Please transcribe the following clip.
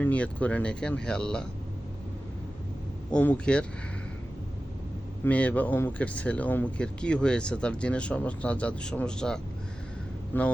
নিয়ত করে নেখেন, হে আল্লাহ, অমুকের মেয়ে বা অমুকের ছেলে, অমুকের কি হয়েছে, তার জিনের সমস্যা, জাদু সমস্যা না।